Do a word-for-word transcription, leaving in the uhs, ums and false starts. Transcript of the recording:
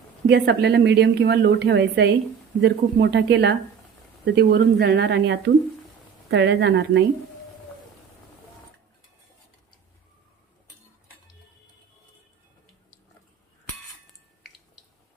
Gas आपल्याला medium किंवा low ठेवायचा आहे. जर खूप मोठा केला तर ते वरून जळणार आणि आतून तळल्या जाणार नाही.